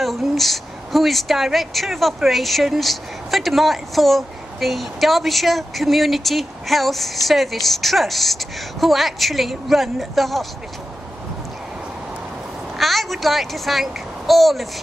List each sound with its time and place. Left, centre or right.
0.0 s speech: centre
12.7 s a child's voice: centre